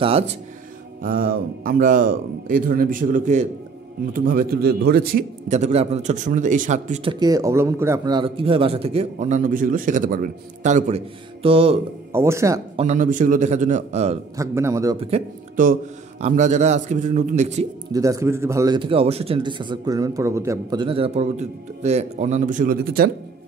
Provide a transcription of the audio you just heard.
কাজ। আমরা এই ধরনের বিষয়গুলোকে নতুনভাবে তুলে ধরেছি যাতে করে আপনাদের ছোটো সময় এই 7 পৃষ্ঠাকে অবলম্বন করে আপনারা আরও কীভাবে বাসা থেকে অন্যান্য বিষয়গুলো শেখাতে পারবেন তার উপরে। তো অবশ্যই অন্যান্য বিষয়গুলো দেখার জন্য থাকবেন আমাদের অপেক্ষায়। তো আমরা যারা আজকে ভিডিওটি নতুন দেখছি, যদি আজকে ভিডিওটি ভালো লেগে থাকে অবশ্যই চ্যানেলটি সাবস্ক্রাইব করে নেবেন পরবর্তী আপডেট পাওয়ার জন্য। যারা পরবর্তীতে অন্যান্য বিষয়গুলো দেখতে চান।